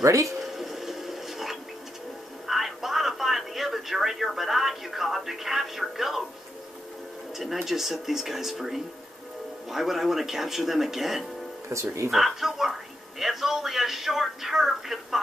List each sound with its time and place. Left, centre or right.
0.0 s speech: right
0.4 s printer: centre
2.4 s a sound: centre
7.6 s speech: centre
11.7 s speech: right
12.1 s speech: centre